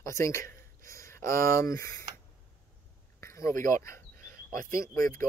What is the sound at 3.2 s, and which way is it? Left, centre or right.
Speech, left.